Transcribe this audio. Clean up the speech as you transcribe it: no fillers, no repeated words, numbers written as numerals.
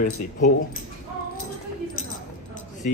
Here's the pool.